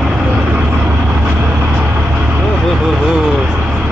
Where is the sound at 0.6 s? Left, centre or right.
Right.